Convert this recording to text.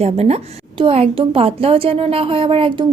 যাবে না। তো একদম পাতলাও যেন না হয়, আবার একদম